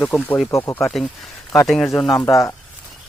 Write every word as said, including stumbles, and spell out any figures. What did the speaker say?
এরকম পরিপক্ক কাটিং কাটিংয়ের জন্য আমরা।